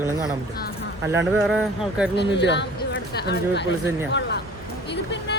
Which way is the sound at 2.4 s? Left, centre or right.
Left.